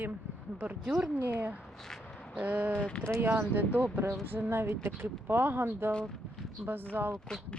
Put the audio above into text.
Бордюрні троянди добре, вже навіть такий пагон дав базалку.